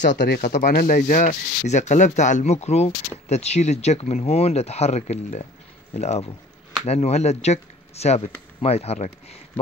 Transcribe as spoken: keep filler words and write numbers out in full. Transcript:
طريقة. طبعا هلا إذا إذا قلبت على الميكرو تتشيل ال jack من هون لتحرك الافو، لأنه هلا ال jack ثابت ما يتحرك.